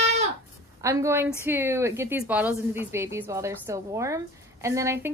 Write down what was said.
I'm going to get these bottles into these babies while they're still warm. And then I think